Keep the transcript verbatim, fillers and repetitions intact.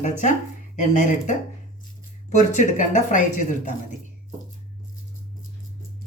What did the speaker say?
വെച്ചാൽ എണ്ണയിലിട്ട് പൊരിച്ചെടുക്കേണ്ട, ഫ്രൈ ചെയ്തെടുത്താൽ മതി.